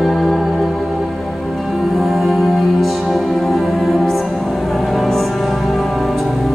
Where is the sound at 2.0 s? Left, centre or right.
Centre.